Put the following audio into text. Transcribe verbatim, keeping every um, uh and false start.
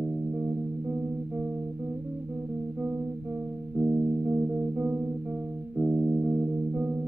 (no speech)